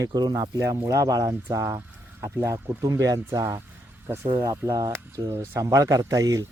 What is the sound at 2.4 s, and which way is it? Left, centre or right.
Speech, right.